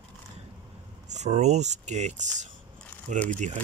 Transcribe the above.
Froze Cakes oder wie die heißen.